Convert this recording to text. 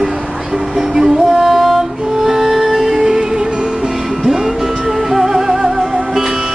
You are mine. Don't ever.